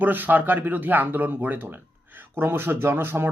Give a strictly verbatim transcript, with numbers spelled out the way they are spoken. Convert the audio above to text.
সরকার বিরোধী আন্দোলন গড়ে তোলেন। ক্রমশ জনসমর্থন।